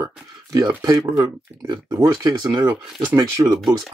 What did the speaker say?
If you have paper, the worst case scenario, just make sure the books